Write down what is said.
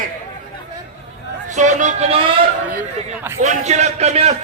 सोनू कुमार उंचीला कमी.